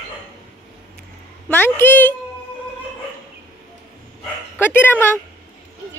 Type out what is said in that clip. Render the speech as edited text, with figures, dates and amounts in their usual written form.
Monkey. Kotirama.